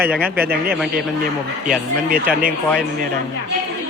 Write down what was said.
อย่างนั้นเป็นอย่างนี้บางทีมันมีมุมเปลี่ยนมันมี turning point มันมีอะไร